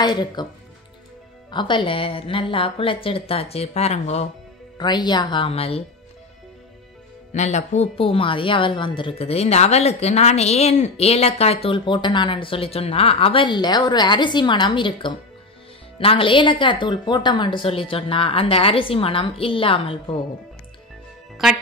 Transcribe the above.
இருக்கும். அவலை நல்லா குழைச்செடுத்தாச்சு பாருங்கோ, ட்ரை ஆகாமல் நல்லா பூ பூ மாதிரி அவல் வந்திருக்குது. இந்த அவலுக்கு நான் ஏன் ஏலக்காய் தூள் போட்டேனான்னு சொல்லி சொன்னால், அவலில் ஒரு அரிசி மணம் இருக்கும். நாங்கள் ஏலக்காய் தூள் போட்டோம்னு சொல்லி சொன்னால் அந்த அரிசி மணம் இல்லாமல் போகும்.